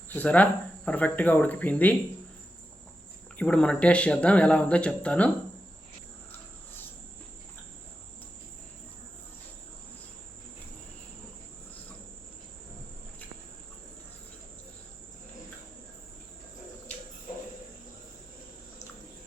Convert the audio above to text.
చూసారా, పర్ఫెక్ట్గా ఉడికిపోయింది. ఇప్పుడు మనం టేస్ట్ చేద్దాం, ఎలా ఉందో చెప్తాను.